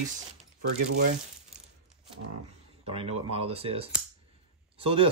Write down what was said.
For a giveaway. Don't even know what model this is. So we'll do a